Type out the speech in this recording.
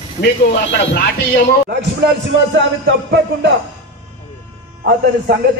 మీకు అక్కడ ఫ్లాట్ ఇయ్యము. లక్ష్మీనరసింహస్వామి తప్పకుండా అతని సంగతి.